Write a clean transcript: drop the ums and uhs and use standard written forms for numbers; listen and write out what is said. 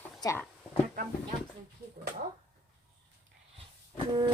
자, 잠깐만요. 불 켜고요.